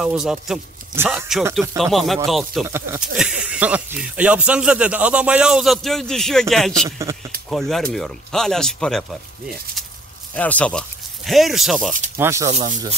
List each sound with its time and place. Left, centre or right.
0.0 s a man's voice: centre
10.3 s speech: centre
12.4 s speech: centre